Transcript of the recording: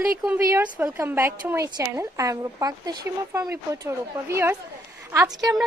আলাইকুম viewers, welcome back to my channel. I am Rupa Akter Shima from Reporter Rupa. Viewers, আজকে আমরা